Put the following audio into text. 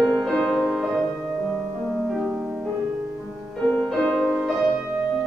(no speech)